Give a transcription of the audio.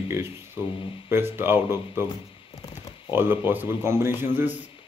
So best out of the all the possible combinations is